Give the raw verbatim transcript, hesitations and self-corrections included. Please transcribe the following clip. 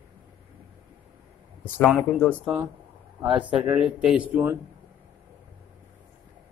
अस्सलाम वालेकुम दोस्तों, आज सैटरडे तेईस जून।